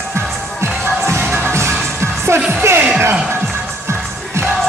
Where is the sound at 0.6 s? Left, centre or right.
Right.